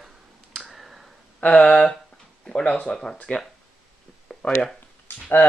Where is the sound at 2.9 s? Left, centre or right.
Centre.